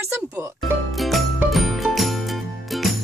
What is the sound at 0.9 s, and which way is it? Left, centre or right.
Music, centre.